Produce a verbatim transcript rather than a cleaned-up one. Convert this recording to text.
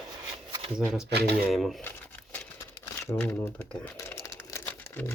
Зараз порівняємо, що воно таке.